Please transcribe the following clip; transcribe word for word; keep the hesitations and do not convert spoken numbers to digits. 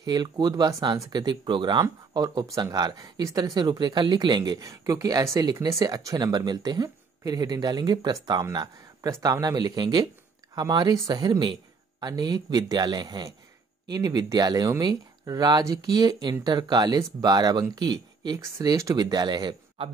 खेलकूद व सांस्कृतिक प्रोग्राम और उपसंहार। इस तरह से रूपरेखा लिख लेंगे, क्योंकि ऐसे लिखने से अच्छे नंबर मिलते हैं। फिर हेडिंग डालेंगे प्रस्तावना। प्रस्तावना में लिखेंगे, हमारे शहर में अनेक विद्यालय हैं। इन विद्यालयों में राजकीय इंटर कॉलेज बाराबंकी एक श्रेष्ठ विद्यालय है। अब।